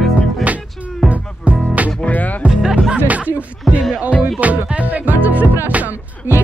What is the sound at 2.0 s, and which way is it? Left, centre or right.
Speech, left.